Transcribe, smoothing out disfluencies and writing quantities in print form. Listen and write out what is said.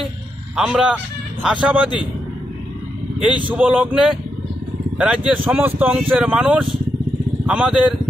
আমরা আশাবাদী এই শুভ লগ্নে রাজ্যের সমস্ত অংশের মানুষ আমাদের।